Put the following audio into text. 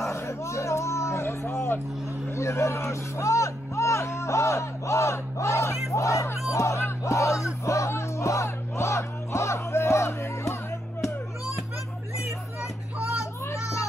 Ihr werdet dieses Blut wird fließen.